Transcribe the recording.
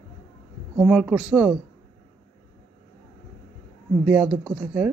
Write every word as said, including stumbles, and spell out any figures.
Homework করছো? বেয়াদব কোথাকার।